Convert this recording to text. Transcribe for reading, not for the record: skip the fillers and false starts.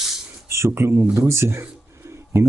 Що клюнув, друзі, і на